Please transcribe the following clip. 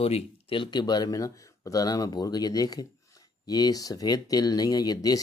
Sorry, तिल के बारे में ना बताना मैं भूल गया। ये देखें, ये सफ़ेद तिल नहीं है, ये देसी।